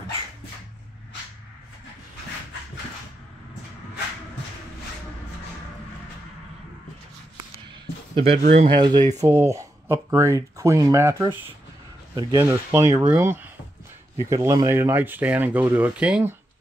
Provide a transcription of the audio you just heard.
The bedroom has a full upgrade queen mattress, but again, there's plenty of room. You could eliminate a nightstand and go to a king.